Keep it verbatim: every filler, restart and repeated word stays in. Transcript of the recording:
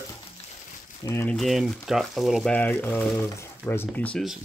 And again, got a little bag of resin pieces.